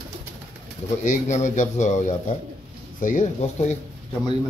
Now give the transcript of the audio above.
देखो 1 मिनट में जब हो जाता है, सही है दोस्तों। ये चमड़ी में।